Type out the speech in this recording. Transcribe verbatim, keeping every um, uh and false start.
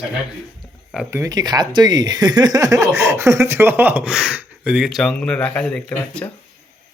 আর তুমি কি খাচ্ছ কি? ওইদিকে চংগুলো রাখা আছে, দেখতে পাচ্ছ।